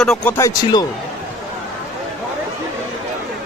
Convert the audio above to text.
কোথায় ছিল?